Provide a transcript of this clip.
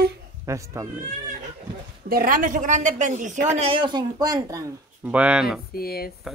Esta, mira. Derrame sus grandes bendiciones, ellos se encuentran. Bueno. Así es.